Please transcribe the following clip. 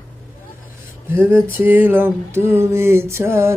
ভেবেছিলাম তুমি ছাড়া।